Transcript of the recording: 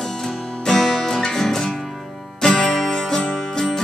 (no speech)